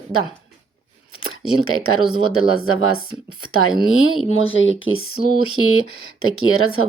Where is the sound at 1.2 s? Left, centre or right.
Left.